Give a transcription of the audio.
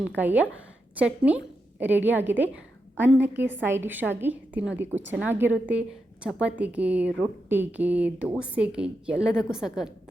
ಕಾಯಿಯ ಚಟ್ನಿ ರೆಡಿಯಾಗಿದೆ. ಅನ್ನಕ್ಕೆ side dish ಆಗಿ ತಿನ್ನೋದಕ್ಕೂ ಚೆನ್ನಾಗಿರುತ್ತೆ. ಚಪಾತಿಗೆ, ರೊಟ್ಟಿಗೆ, ದೋಸೆಗೆ ಎಲ್ಲದಕ್ಕೂ ಸಖತ್.